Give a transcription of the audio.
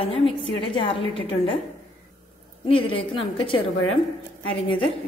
ഞാൻ മിക്സിയുടെ ജാറിലിട്ടിട്ടുണ്ട്. ഇനി ഇതിലേക്ക് നമുക്ക് ചെറുപഴം അരിഞ്ഞത്